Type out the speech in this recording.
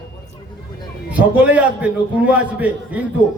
সকলেই আসবে, নতুনও আসবে, কিন্তু।